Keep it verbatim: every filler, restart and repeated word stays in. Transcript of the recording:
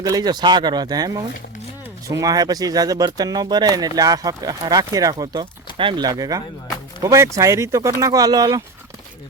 લઈ જાઓ સા કરવા થાય એમ હવે સુમા હે પછી જાજે બર્તન ન ભરાય ને એટલે આ હક રાખી રાખો તો ટાઈમ લાગે કા. બાબા, એક શાયરી તો કરી નાખો. હાલો હાલો.